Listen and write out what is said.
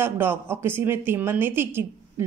dog, और किसी में इतनी हिम्मत नहीं थी कि।